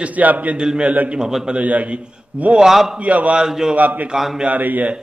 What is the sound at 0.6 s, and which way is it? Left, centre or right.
Speech, centre.